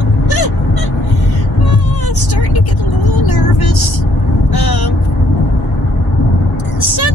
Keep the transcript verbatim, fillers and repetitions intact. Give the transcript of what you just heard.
I'm starting to get a little nervous. Um,